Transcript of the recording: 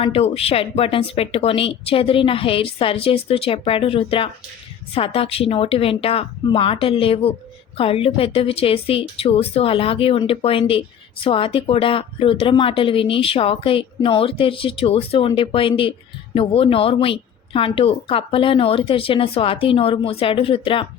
అంటూ shirt buttons పెట్టుకొని చెదిరిన హెయిర్ సరిచేస్తూ చెప్పాడు రుద్ర. శతాక్షి నోటి వెంట మాటలు లేవు. కళ్ళు పెద్దవి చేసి చూస్తూ అలాగే ఉండిపోయింది. స్వాతి కూడా రుద్ర మాటలు విని షాక్ అయి నోరు తెరిచి చూస్తూ ఉండిపోయింది. నువ్వు నోర్ముయ్ అంటూ కప్పలా నోరు తెరిచిన స్వాతి నోరు మూశాడు రుద్ర.